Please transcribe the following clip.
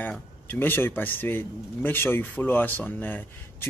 To make sure you participate, make sure you follow us on